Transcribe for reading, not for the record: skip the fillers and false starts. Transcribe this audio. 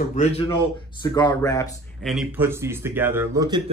Original cigar wraps, and he puts these together. Look at